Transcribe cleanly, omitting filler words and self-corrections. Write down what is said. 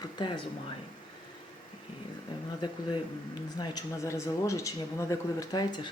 Протезу має. І вона деколи, не знаю, чи вона зараз заложить, чи ні, вона деколи вертається.